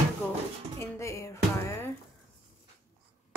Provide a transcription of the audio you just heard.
Go in the air fryer.